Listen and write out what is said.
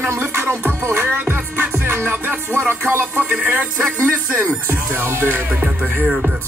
I'm lifted on purple hair, that's bitchin'. Now that's what I call a fucking air technician. Down there, they got the hair that's